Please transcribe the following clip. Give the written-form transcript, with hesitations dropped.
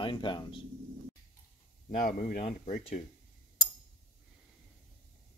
9 pounds. Now moving on to break two.